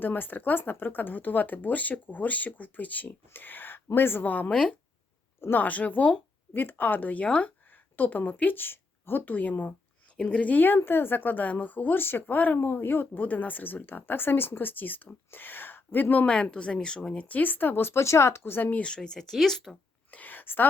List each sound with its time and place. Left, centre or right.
0.0 s speech: left
4.4 s speech: left
5.5 s speech: left
6.5 s speech: left
7.9 s speech: left
10.2 s speech: centre
10.5 s speech: left
12.2 s speech: left
12.5 s speech: left
16.3 s speech: centre
17.2 s speech: left
18.0 s speech: left
18.8 s speech: centre
20.1 s a sound: left